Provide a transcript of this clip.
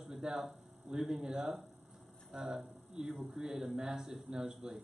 Without lubing it up, you will create a massive nosebleed.